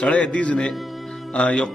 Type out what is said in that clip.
سړی دې ځینې یو.